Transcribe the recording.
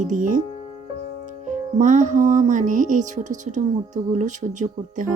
দিয়ে। মা হওয়া মানে এই ছোট ছোট মুহূর্তগুলো সহ্য করতে হয়।